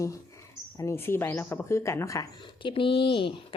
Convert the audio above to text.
อันนี้สี่ใบเราก็บ่คือกันเนาะค่ะ คลิปนี้